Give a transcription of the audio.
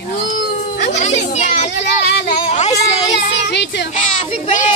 I'm gonna sing. La, la, la, la, I sing. Me too. Happy birthday.